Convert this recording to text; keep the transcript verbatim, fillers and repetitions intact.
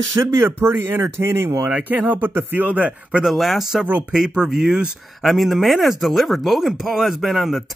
This should be a pretty entertaining one. I can't help but to feel that for the last several pay-per-views, I mean, the man has delivered. Logan Paul has been on the